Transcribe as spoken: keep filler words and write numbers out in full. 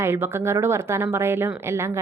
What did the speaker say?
അയൽപക്കംകാരോട് വർത്താനം പറയലും എല്ലാം.